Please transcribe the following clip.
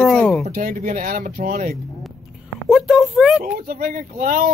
It's like pretending to be an animatronic. What the frick? Bro, it's a freaking clown.